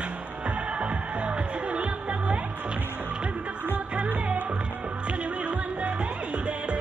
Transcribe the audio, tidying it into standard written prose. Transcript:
어처구니 없다고 해? 얼굴값을 못한대. 전혀 위로 안돼, baby.